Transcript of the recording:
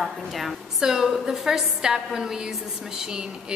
Dropping down. So the first step when we use this machine